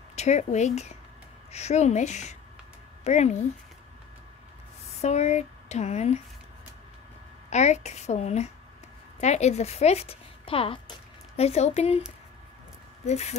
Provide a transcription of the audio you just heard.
Turtwig, Shroomish, Burmy, Thornton, Arcphone. That is the first pack. Let's open this.